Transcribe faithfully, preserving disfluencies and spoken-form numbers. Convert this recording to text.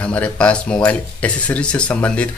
हमारे पास mobile accessories से संबंधित।